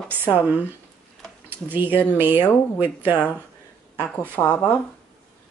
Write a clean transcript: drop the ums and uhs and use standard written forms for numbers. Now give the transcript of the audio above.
Some vegan mayo with the aquafaba.